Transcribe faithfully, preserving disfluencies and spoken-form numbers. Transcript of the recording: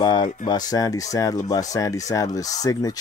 By, by Sandy Sandler, by Sandy Sandler's signature.